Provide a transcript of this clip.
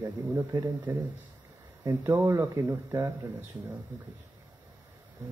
Uno pierde interés en todo lo que no está relacionado con Krishna.